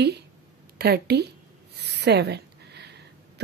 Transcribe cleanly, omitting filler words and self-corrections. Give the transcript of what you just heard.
337।